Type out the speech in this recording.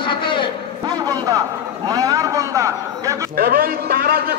সাথে ফুল বন্দা, মায়ার বন্দা, এবং তারা যে।